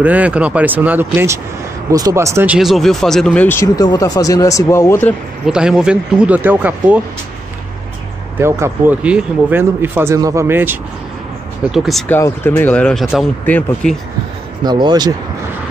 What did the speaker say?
Branca, não apareceu nada. O cliente gostou bastante, resolveu fazer do meu estilo, então eu vou estar fazendo essa igual a outra. Vou estar removendo tudo até o capô. Até o capô aqui, removendo e fazendo novamente. Eu tô com esse carro aqui também, galera, já tá há um tempo aqui na loja.